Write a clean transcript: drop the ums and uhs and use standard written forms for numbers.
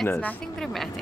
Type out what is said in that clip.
It's nothing dramatic.